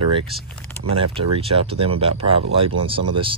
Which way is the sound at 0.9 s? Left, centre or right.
Centre.